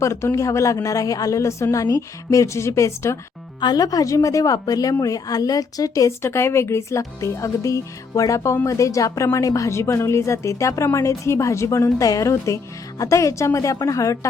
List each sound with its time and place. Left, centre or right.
0.0 s speech: left
3.6 s a woman's voice: left